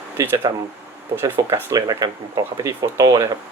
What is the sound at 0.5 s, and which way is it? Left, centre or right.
Speech, right.